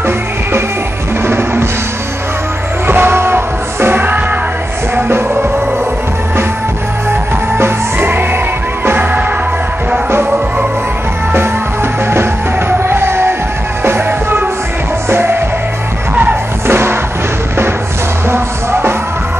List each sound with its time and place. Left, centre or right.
1.2 s drum: right
2.9 s music: right
7.5 s music: right
12.1 s music: right
18.3 s music: right